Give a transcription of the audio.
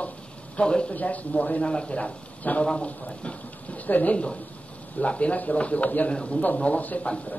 Todo esto ya es morrena lateral, ya no vamos por ahí. Es tremendo, ¿eh? La pena es que los que gobiernan el mundo no lo sepan, pero